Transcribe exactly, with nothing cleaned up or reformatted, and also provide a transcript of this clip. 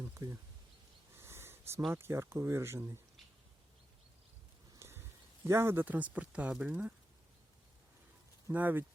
Смак ярко виражений. Ягода транспортабельна. Навіть.